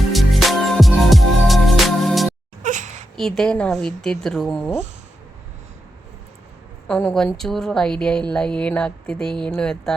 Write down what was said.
ಇದೇ ನಾವು ಇದ್ದಿದ್ದ ರೂಮು. ಅವನಿಗೊಂಚೂರು ಐಡಿಯಾ ಇಲ್ಲ ಏನಾಗ್ತಿದೆ ಏನು ಎತ್ತ.